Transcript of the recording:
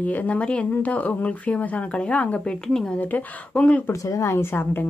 அந்த மாதிரி எந்த உங்களுக்கு ஃபேமஸான கடையோ அங்கே போய்ட்டு நீங்கள் வந்துட்டு உங்களுக்கு பிடிச்சதை வாங்கி சாப்பிடுங்க.